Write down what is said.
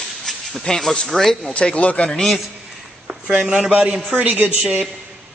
The paint looks great, and we'll take a look underneath. Frame and underbody in pretty good shape.